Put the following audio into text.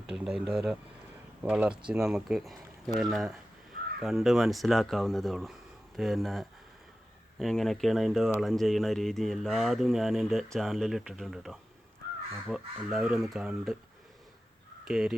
ഇട്ടിട്ടുണ്ട്. അതിന്റെ ഓരോ വളർച്ച നമുക്ക് പിന്നെ കണ്ട് മനസ്സിലാക്കാവുന്നതേ ഉള്ളൂ. പിന്നെ എങ്ങനെയൊക്കെയാണ് അതിന്റെ വളം ചെയ്യുന്ന രീതി എല്ലാതും ഞാൻ എന്റെ ചാനലിൽ ഇട്ടിട്ടുണ്ട് കേട്ടോ. അപ്പോൾ എല്ലാവരും ഒന്ന് കണ്ട് കയറി.